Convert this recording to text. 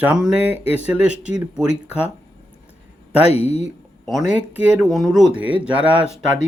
সামনে এসএলএসটির পরীক্ষা, তাই অনেকের অনুরোধে যারা স্টাডি